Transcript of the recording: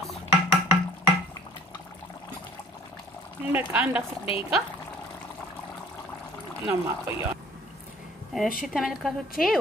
በቃ አንድ 10 ደቂቃ ነው የማቆየው። እሺ ተመልካቾቼ።